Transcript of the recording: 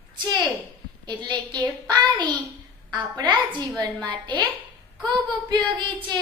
છે. એટલે કે પાણી આપણા જીવન માટે ખૂબ ઉપયોગી છે.